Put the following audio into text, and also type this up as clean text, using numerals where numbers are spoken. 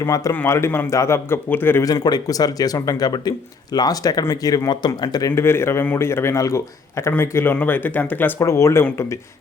మాత్రం ఆల్రెడీ మనం దాదాపుగా పూర్తిగా రివిజన్ కూడా ఎక్కువసార్లు చేసి ఉంటాం కాబట్టి last academic year మొత్తం అంటే 2023-24 అకాడమిక్ ఇయర్లో ఉన్నవి అయితే 10th class కూడా ఓల్డే ఉంటుంది.